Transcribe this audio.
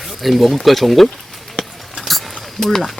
아니 먹을 거야 전골? 몰라.